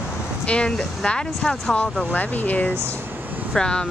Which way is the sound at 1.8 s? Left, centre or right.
Left.